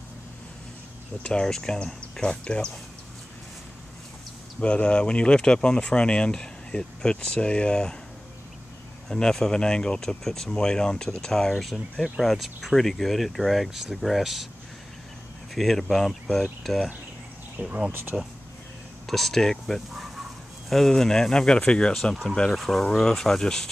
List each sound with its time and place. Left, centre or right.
1.2 s speech: centre
2.4 s speech: left
4.6 s speech: left
9.1 s speech: centre
11.5 s speech: centre
15.5 s speech: centre
17.6 s speech: right
19.0 s speech: centre
22.5 s speech: centre